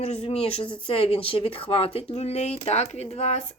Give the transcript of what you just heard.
Розуміє, що за це він ще відхватить люлей, так, від вас.